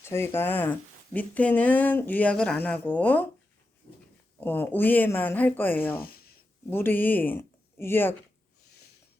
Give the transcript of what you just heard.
저희가 밑에는 유약을 안 하고 위에만 할 거예요. 물이 유약.